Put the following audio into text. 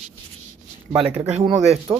Vale, creo que es uno de estos.